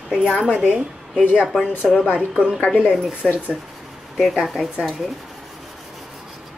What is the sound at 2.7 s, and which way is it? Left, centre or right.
Speech, right.